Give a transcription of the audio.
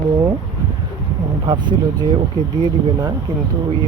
ভাবছিল যে ওকে দিয়ে দিবে না, কিন্তু।